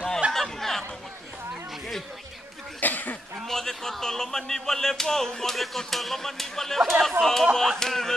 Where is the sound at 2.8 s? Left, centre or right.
Left.